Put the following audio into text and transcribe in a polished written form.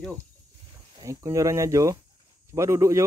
Ini kunjorannya Jo. Coba duduk Jo.